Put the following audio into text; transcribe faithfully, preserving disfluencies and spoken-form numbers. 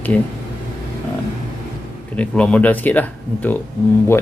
Okey. Ha, kena keluar modal sikit lah untuk membuat.